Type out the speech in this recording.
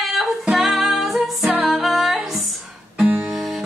Of a thousand stars.